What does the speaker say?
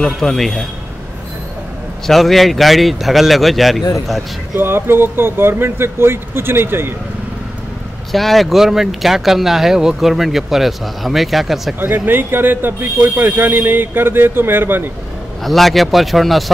तो नहीं है, चल रही है गाड़ी, ढकल को जा रही है। अच्छी। तो आप लोगों को गवर्नमेंट से कोई कुछ नहीं चाहिए? क्या है गवर्नमेंट क्या करना है वो गवर्नमेंट के ऊपर है, हमें क्या कर सकते हैं। अगर नहीं करे तब भी कोई परेशानी नहीं, कर दे तो मेहरबानी। अल्लाह के ऊपर छोड़ना।